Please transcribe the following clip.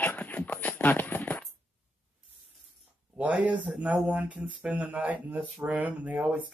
Why is it no one can spend the night in this room and they always